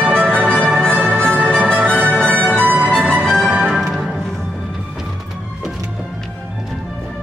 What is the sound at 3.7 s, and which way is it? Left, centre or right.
Music, centre.